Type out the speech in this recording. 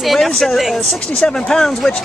He weighs 67 pounds, which